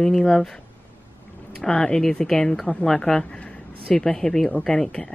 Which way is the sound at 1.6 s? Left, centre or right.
Centre.